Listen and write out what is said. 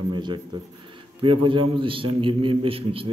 Bu yapacağımız işlem 20-25 gün içinde